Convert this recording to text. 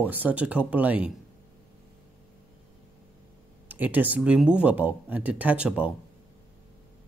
Surgical blade. It is removable and detachable.